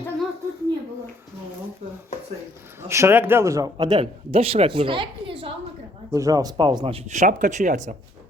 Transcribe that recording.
Оно тут не было. Ну, це цей. А Шрек де лежав? Адель, де Шрек лежав? Шрек лежал на кровати. Лежав, спав, значить. Шапка чия ця?